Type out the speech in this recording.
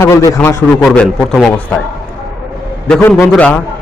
ছাগল দিয়ে খামার শুরু করবেন প্রথম অবস্থায়? দেখুন বন্ধুরা,